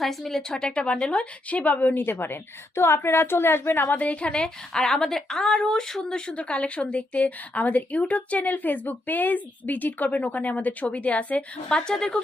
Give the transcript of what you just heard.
Size মিলে 6টা একটা বান্ডেল হয়, সেভাবেও নিতে পারেন। তো আপনারা চলে আসবেন আমাদের এখানে। আর আমাদের আরও সুন্দর সুন্দর কালেকশন দেখতে আমাদের YouTube channel, Facebook page visit করবেন, ওখানে আমাদের ছবি দেওয়া আছে। বাচ্চাদের খুব।